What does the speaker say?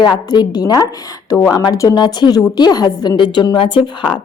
রাত্রের ডিনার। তো আমার জন্য আছে রুটি, হাজব্যান্ডের জন্য আছে ভাত।